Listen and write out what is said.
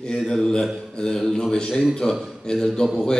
Del Novecento e del dopoguerra.